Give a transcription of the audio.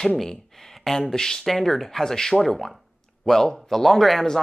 Chimney and the standard has a shorter one? Well, the longer Amazon